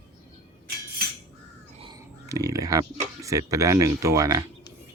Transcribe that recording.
นี่เลยครับ เสร็จไปแล้วหนึ่งตัวนะ